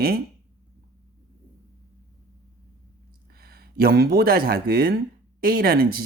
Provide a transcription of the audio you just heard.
0보다 작은 A라는